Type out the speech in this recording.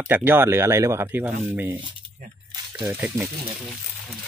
จากยอดหรืออะไรหรือเปล่าครับที่ว่ามันมี คือเทคนิค ขึ้นแบบนี้